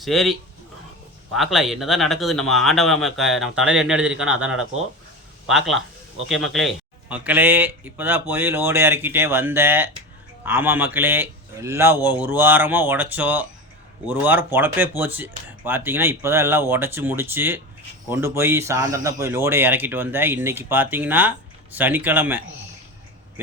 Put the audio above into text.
சரி, பார்க்கலாம் என்ன தான் நடக்குது. நம்ம ஆண்டவன் நம்ம தலையில் என்ன எழுதியிருக்கானோ அதான் நடக்கும். பார்க்கலாம். ஓகே மக்களே. மக்களே, இப்போ தான் போய் லோடு இறக்கிட்டே வந்தேன். ஆமாம் மக்களே, எல்லாம் ஒரு வாரமாக உடச்சோம். ஒரு வாரம் பொழப்பே போச்சு. பார்த்தீங்கன்னா இப்போ தான் எல்லாம் உடச்சி முடித்து கொண்டு போய் சாயந்தரம் தான் போய் லோடே இறக்கிட்டு வந்தேன். இன்றைக்கி பார்த்தீங்கன்னா சனிக்கிழமை.